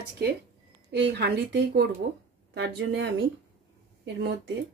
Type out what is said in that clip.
আজকে এই হাঁড়িতেই করব, তার জন্যে আমি এর মধ্যে